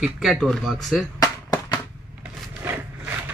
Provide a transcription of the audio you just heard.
KitKat ஒரு box.